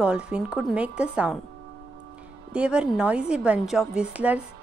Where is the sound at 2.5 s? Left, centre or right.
Centre.